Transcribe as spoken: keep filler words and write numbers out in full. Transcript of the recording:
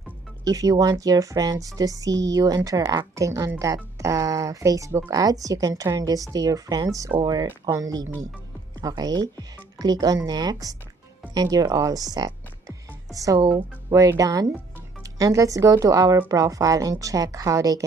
If you want your friends to see you interacting on that, uh, Facebook ads, you can turn this to your friends or only me. Okay, click on next and you're all set. So we're done. And let's go to our profile and check how they can.